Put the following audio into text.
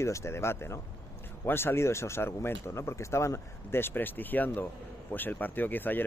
Este debate, ¿no? O han salido esos argumentos, ¿no? Porque estaban desprestigiando pues el partido que hizo ayer.